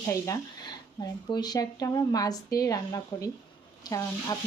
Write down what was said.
খাই না, মানে পুঁই শাকটা আমরা মাছ দিয়ে রান্না করি। কারণ।